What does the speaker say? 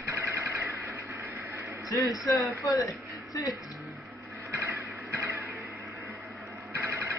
C'est ça, c'est.